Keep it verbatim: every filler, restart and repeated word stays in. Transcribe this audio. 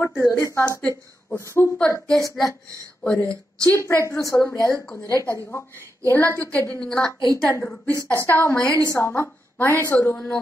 போட்டு அப்படியே சாப்பிட்டு ஒரு சூப்பர் டேஸ்ட்ல, ஒரு சீப் ரேட்னு சொல்ல முடியாது, கொஞ்சம் ரேட் அதிகம். எல்லாத்தையும் கேட்டிருந்தீங்கன்னா eight hundred rupees. எக்ஸ்ட்ராவாக மயோனிஸ் ஆகணும். மயோனிஸ் ஒரு ஒன்று.